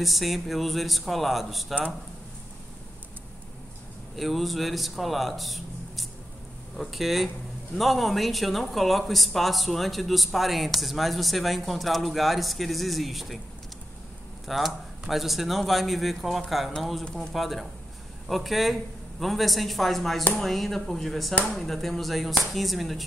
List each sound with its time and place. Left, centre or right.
0.0 s speech: centre
4.2 s speech: centre
14.5 s speech: centre